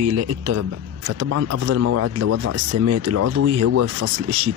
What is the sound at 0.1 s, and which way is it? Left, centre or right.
A man's voice, right.